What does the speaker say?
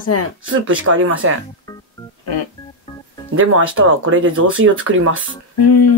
せん。スープしかありません。うん。でも明日はこれで雑炊を作ります。うん。